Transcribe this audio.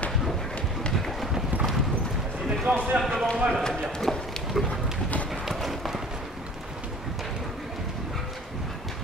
Vas-y, mets-toi en cercle devant moi, là, c'est bien.